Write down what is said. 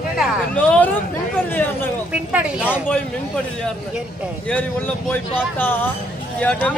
எல்லாரும் பின்படியில் ஏறினாங்க. பின்படியில. நான் போய் மின்படியில் ஏறினேன். ஏறி உள்ள போய் பார்த்தா இடமே.